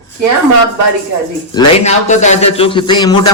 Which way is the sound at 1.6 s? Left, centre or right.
Left.